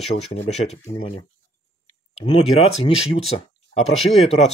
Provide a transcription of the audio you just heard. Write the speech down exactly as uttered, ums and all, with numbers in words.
Щелочка, не обращайте внимания. Многие рации не шьются. А прошил я эту рацию.